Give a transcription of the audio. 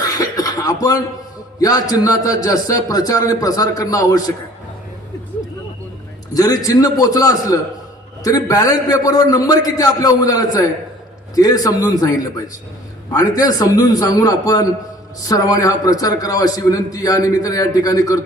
आपण या चिन्हाचा जास्त प्रचार आणि प्रसार करणं आवश्यक आहे. जरी चिन्ह पोचलं असलं तरी बॅलेट पेपरवर नंबर किती आपल्या उमेदवाराचा आहे ते समजून सांगितलं पाहिजे आणि ते समजून सांगून आपण सर्वांनी हा प्रचार करावा अशी विनंती या निमित्ताने या ठिकाणी करतो.